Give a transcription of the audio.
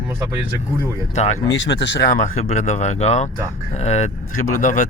Można powiedzieć, że góruje tutaj. Tak, mieliśmy też Rama hybrydowego. Tak. Hybrydowe.